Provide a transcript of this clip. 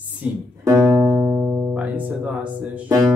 سی می‌ده و این صدا هستش.